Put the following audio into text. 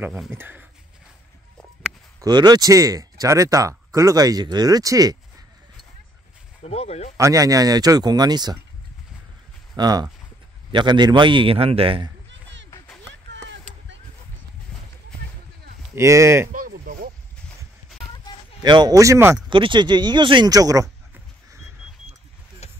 올라갑니다. 그렇지. 잘했다. 글로 가야지. 그렇지. 넘어갈까요? 아니. 저기 공간 있어. 약간 내리막이긴 한데. 예. 야, 50만. 그렇지. 이제 이 교수님 쪽으로.